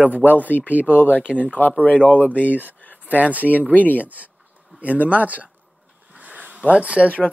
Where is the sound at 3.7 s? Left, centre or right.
Left.